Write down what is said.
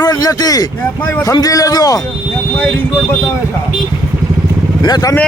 જ નથી, સમજી લેજો. રિંગ રોડ બતાવે છે. ને તમે.